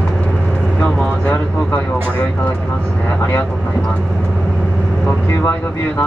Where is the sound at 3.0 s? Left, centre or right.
Left.